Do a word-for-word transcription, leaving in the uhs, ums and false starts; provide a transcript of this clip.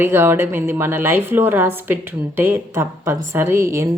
కావడం ఏంది, మన లైఫ్లో రాసి పెట్టుంటే తప్పనిసరి.